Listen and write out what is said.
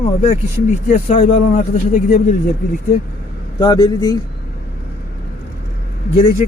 Ama belki şimdi ihtiyaç sahibi alan arkadaşa da gidebiliriz hep birlikte. Daha belli değil. Gelecek.